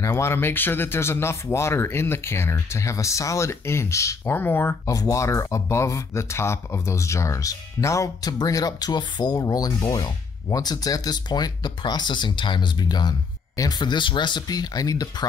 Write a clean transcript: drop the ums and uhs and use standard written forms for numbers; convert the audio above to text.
And I want to make sure that there's enough water in the canner to have a solid inch or more of water above the top of those jars. Now to bring it up to a full rolling boil. Once it's at this point, the processing time has begun. And for this recipe, I need to